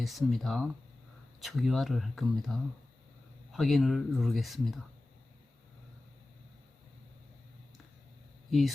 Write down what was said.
했습니다. 초기화를 할 겁니다. 확인을 누르겠습니다. 이